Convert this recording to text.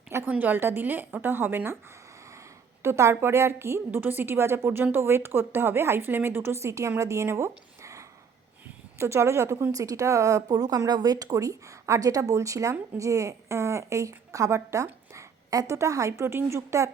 এখন জলটা দিলে ওটা হবে না। তো তারপরে আর কি দুটো সিটি বাজা পর্যন্ত ওয়েট করতে হবে। হাই ফ্লেমে দুটো সিটি আমরা দিয়ে নেব। তো চলো যতক্ষণ সিটিটা পড়ুক আমরা ওয়েট করি। আর যেটা বলছিলাম যে এই খাবারটা এতটা হাই প্রোটিনযুক্ত।